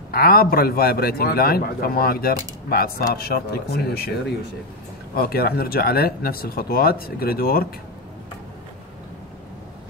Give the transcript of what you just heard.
عابر ال vibrating line، فما أقدر بعد، صار شرط يكون U shape. U shape. okay، راح نرجع على نفس الخطوات، grid work.